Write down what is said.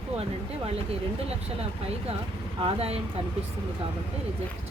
అని అంటే వాళ్ళకి 2 లక్షల పైగా ఆదాయం కనిపిస్తుంది కాబట్టి రిజెక్ట్.